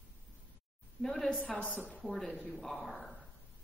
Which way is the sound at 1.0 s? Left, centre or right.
Centre.